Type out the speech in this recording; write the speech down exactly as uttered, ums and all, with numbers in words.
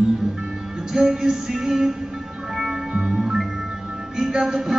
To take his seat. He got the power.